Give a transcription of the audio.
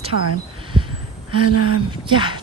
Time. And yeah.